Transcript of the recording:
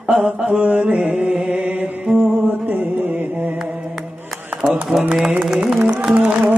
अपने होते हैं, अपने तो।